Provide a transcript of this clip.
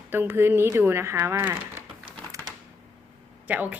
ตรงพื้นนี้ดูนะคะว่า จะโอเค